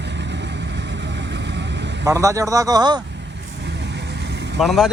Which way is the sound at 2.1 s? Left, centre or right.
Centre.